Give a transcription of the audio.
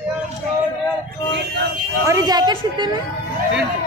और ये जैकेट्स कितने में?